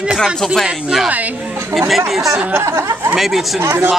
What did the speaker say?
Transylvania. Maybe it's in.